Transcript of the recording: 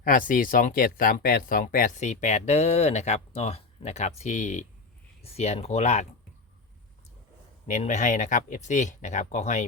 5427 38 28 48 เด้อนะครับเนาะนะครับที่ เซียนโคราช เน้นไว้ให้นะครับ FC นะครับก็ให้